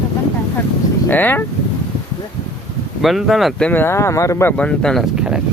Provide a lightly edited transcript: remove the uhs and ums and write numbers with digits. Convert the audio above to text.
હે બનતા ના તમે? હા, મારે બા બનતા જ ખરા.